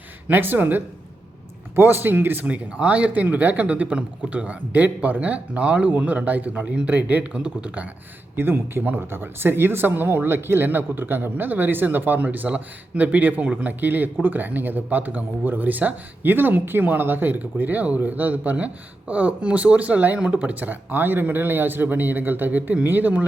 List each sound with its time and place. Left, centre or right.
0.3 s speech: right
8.4 s speech: right